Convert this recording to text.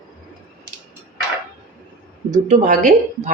দুটো ভাগে।